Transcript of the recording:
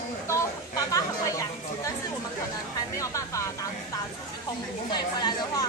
都爸爸很会养殖，但是我们可能还没有办法打出去通路，所以回来的话。